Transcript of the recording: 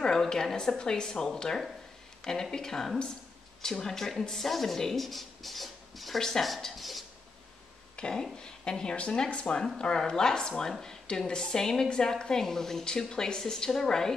Again as a placeholder, and it becomes 270%. Okay, and here's the next one, or our last one, doing the same exact thing, moving two places to the right.